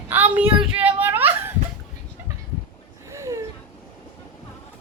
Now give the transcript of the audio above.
আমিও শুয়ে পড়বো।